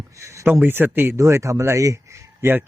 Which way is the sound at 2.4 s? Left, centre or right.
Right.